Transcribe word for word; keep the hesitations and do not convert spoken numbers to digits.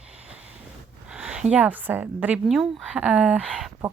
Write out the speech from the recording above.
Я все дрібню, е,